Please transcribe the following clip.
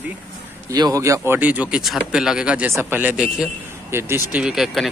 ये हो गया ऑडी जो कि छत पे लगेगा, जैसा पहले देखिए ये डिश टीवी का एक कनेक्ट।